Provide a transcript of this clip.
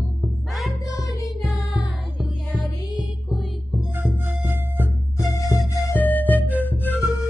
Bartolina yuyarikuyku.